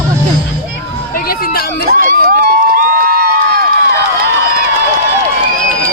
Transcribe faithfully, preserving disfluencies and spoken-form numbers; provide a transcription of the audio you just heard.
এগুলো কিন্তু আমাদের।